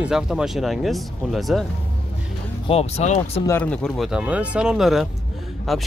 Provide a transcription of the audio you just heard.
Avtomashinangiz xullas. Xo'p, salon qismlarini ko'rib o'tamiz. Salonlari.